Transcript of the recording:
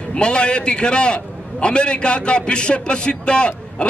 मलाई यतिखेर अमेरिकाका विश्व प्रसिद्ध।